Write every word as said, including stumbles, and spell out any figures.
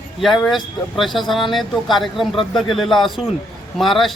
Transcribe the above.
यावेळेस प्रशासनाने तो कार्यक्रम रद्द केलेला असून महाराष्ट्र.